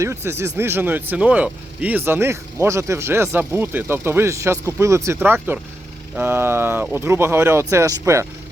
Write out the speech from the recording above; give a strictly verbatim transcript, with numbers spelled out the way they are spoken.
Продаються зі зниженою ціною, і за них можете вже забути. Тобто ви зараз купили цей трактор, е, от, грубо говоря, оце H P.